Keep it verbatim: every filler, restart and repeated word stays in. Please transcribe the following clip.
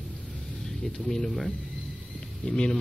Itu minuman. Minuman.